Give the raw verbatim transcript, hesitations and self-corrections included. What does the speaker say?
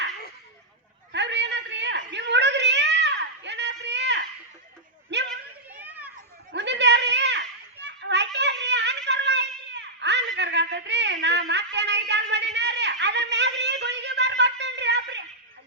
ಸಾಹೇಬ್ರಿ, ಏನಾತ್ರಿ? ನಿಮ್ ಹುಡುಗ್ರಿ. ಏನಾತ್ರಿ? ನಿಮ್ ಮುಂದಿಂದ ಯಾರ್ರಿ? ಹೊಟ್ಟೆಗ್ರಿ ಆನ್ ಕರ್ಗ ಐತ್ರಿ. ಆನ್ ಕರ್ಗಾತೈತ್ರಿ. ನಾ ಮತ್ತೇನಾಗೈತಿ ಅಲ್ಲಿ ಮಾಡೀನಿ. ಅದ್ರ ಮ್ಯಾಗ್ರಿ ಗುಳಿಗೆ ಬಾರ್ ಕೊಡ್ತೇನ್ರಿ ಅಪ್ರಿ.